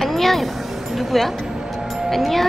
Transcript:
안녕. 누구야? 안녕.